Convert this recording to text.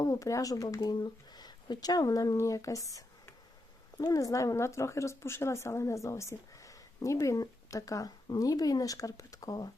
Пряжу бобінну. Хоча вона мені якась, ну не знаю, вона трохи розпушилася, але не зовсім. Ніби така, ніби й не шкарпеткова.